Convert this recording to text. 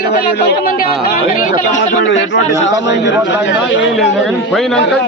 కొంతమంది ఎంతమంది కొట్లాడినా ఏం లేదు, కానీ పోయినాక.